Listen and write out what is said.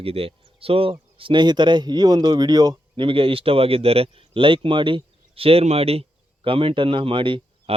So ಸ್ನೇಹಿತರೆ, ಈ ಒಂದು ವಿಡಿಯೋ ನಿಮಗೆ ಇಷ್ಟವಾಗಿದ್ದರೆ ಲೈಕ್ ಮಾಡಿ, ಶೇರ್ ಮಾಡಿ, ಕಮೆಂಟನ್ನು ಮಾಡಿ.